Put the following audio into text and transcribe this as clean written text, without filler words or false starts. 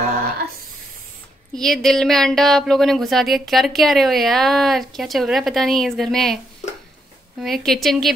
ये दिल में अंडा आप लोगों ने घुसा दिया, कर क्या रहे हो यार, क्या चल रहा है पता नहीं इस घर में। मेरे किचन की।